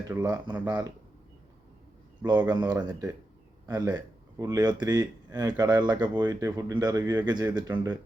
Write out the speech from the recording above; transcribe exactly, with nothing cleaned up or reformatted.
ആയിട്ടുള്ള മൃണാൽ ബ്ലോഗെന്ന് പറഞ്ഞിട്ട് അല്ലേ? പുള്ളി ഒത്തിരി കടകളിലൊക്കെ പോയിട്ട് ഫുഡിന്റെ റിവ്യൂ ഒക്കെ ചെയ്തിട്ടുണ്ട്.